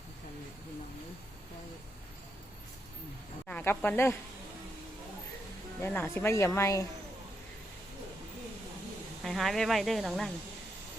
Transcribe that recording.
หนากลับก่อนเด้อ เดี๋ยวหนาสิมาเยี่ยมใหม่ หายหายไวๆเด้อน้องนั่น